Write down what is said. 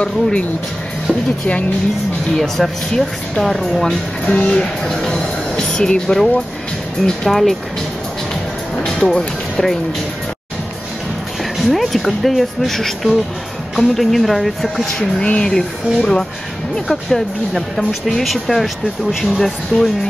Рулить. Видите, они везде, со всех сторон. И серебро, металлик тоже в тренде. Знаете, когда я слышу, что кому-то не нравится Кочинелли, Фурла, мне как-то обидно, потому что я считаю, что это очень достойные